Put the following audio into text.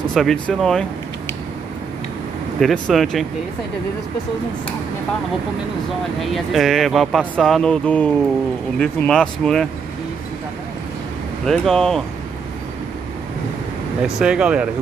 Não sabia disso não, hein? Interessante, hein? Interessante, às vezes as pessoas não sabem, né? Falam, ah, vou pôr menos óleo, aí às vezes É, vai passar no nível máximo, né? Isso, exatamente. Legal. É isso aí, galera.